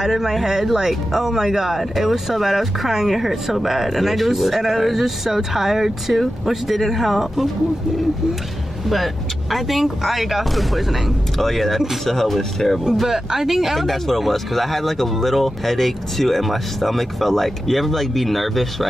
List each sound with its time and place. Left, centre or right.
0.0 s speech: centre
8.8 s speech: centre
11.3 s speech: centre
13.0 s speech: centre
13.7 s speech: centre